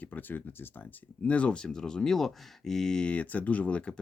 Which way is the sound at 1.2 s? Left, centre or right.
Left.